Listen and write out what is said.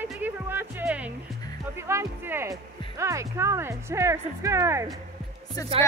Thank you for watching. Hope you liked it. Like, comment, share, subscribe. Subscribe.